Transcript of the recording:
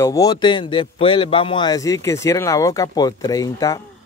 Lo boten, después les vamos a decir que cierren la boca por 30.